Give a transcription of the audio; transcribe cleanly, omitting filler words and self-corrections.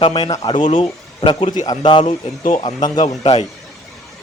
దట్టమైన అడవులు, ప్రకృతి అందాలు ఎంతో అందంగా ఉంటాయి.